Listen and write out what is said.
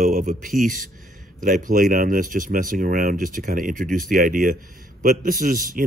Of a piece that I played on this, just messing around just to kind of introduce the idea. But this is, you